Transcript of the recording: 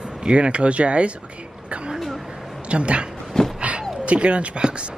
You're going to close your eyes? Okay, come on. Jump down. Take your lunchbox.